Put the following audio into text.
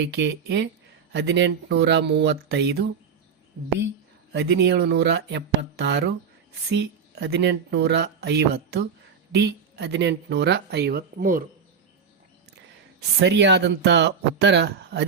ಆಯ್ಕೆ A 1835, B 1776, C 1850, D 1853. ಸರಿಯಾದಂಥ ಉತ್ತರ.